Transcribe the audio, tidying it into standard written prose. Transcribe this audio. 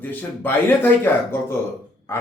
দেশের বাইরে থাইকা গত।